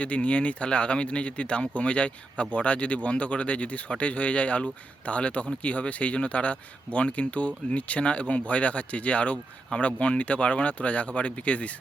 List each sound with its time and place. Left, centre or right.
0.0 s speech: left